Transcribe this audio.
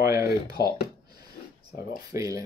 Cryopop. So I've got a feeling